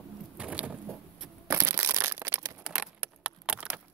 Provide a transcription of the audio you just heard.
(no speech)